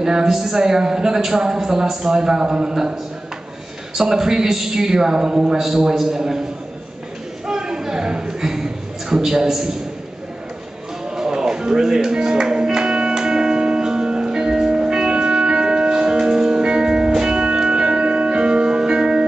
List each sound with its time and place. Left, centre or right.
0.0 s a woman's voice: centre
7.4 s a sound: centre
9.1 s a woman's voice: centre
11.1 s music: centre